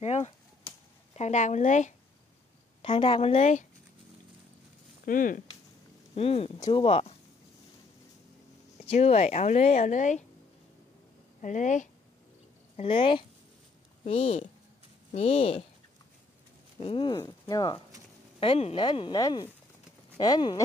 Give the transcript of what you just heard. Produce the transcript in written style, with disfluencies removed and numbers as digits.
เร็ว ทางดากมันเลย ทางดากมันเลย สู้บ่ ช่วย เอาเลย เอาเลย เอาเลย เอาเลย นี่ นี่ เนาะ นั่น นั่น นั่น นั่น